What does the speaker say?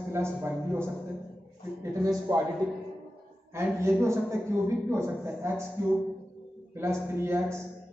Plus 1 भी हो सकता है, it means quadratic. And ये भी हो सकता है, क्यूबिक भी हो सकता है, x cube plus 3x।